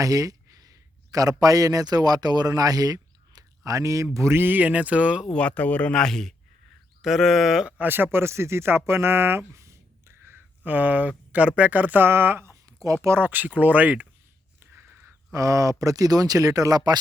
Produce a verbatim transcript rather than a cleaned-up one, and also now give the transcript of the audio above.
आहे, करपा येण्याचं वातावरण आहे आणि भुरी येण्याचं वातावरण आहे. तर अ, अशा परिस्थितीत आपण अ, करप्याकरता कॉपर ऑक्सिक्लोराईड अ, प्रति दोनशे लिटरला पाचशे.